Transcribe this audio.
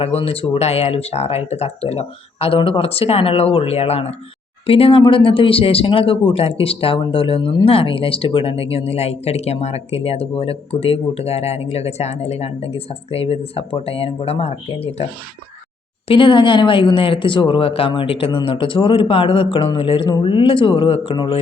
വിറകൊന്ന് ചൂടായാൽ ഉഷാറായിട്ട് കത്തുമല്ലോ. അതുകൊണ്ട് കുറച്ച് കനമുള്ള കൊള്ളികളാണ്. പിന്നെ നമ്മുടെ ഇന്നത്തെ വിശേഷങ്ങളൊക്കെ കൂട്ടുകാർക്ക് ഇഷ്ടമാവുണ്ടല്ലോ എന്നൊന്നും അറിയില്ല. ഇഷ്ടപ്പെടുന്നുണ്ടെങ്കിൽ ഒന്ന് ലൈക്ക് അടിക്കാൻ മറക്കില്ല. അതുപോലെ പുതിയ കൂട്ടുകാരാരെങ്കിലുമൊക്കെ ചാനൽ കണ്ടെങ്കിൽ സബ്സ്ക്രൈബ് ചെയ്ത് സപ്പോർട്ട് ചെയ്യാനും കൂടെ മറക്കില്ല കേട്ടോ. പിന്നെ ഇതാ ഞാൻ വൈകുന്നേരത്ത് ചോറ് വെക്കാൻ വേണ്ടിയിട്ട് നിന്നിട്ട്. ചോറ് ഒരുപാട് വെക്കണമൊന്നുമില്ല, ഒരു നുള്ളു ചോറ് വെക്കണുള്ളൂ.